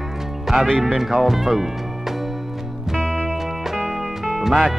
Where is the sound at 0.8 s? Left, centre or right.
Centre.